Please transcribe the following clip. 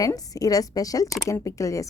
Friends, ఈరోజు special chicken pickle.